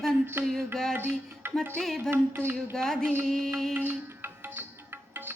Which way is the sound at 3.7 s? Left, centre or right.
Right.